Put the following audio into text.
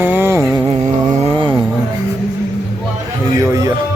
Iyo, iya.